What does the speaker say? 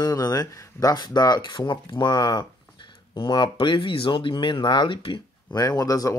Né? Que foi uma previsão de Menalippe, né? Uma das